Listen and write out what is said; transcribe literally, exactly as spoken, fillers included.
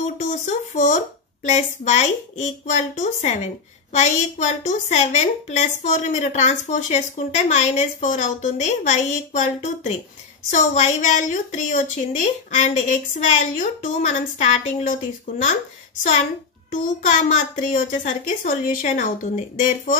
Two twos four plus y equal to seven. Y equal to seven plus ఫోర్ని మీరు transpose చేసుకుంటే minus four అవుతుంది. Y equal to three. So y value three వచ్చింది and X value two మనం స్టార్టింగ్లో తీసుకున్నాం. So and two comma three వచ్చేసరికి solution అవుతుంది. There four.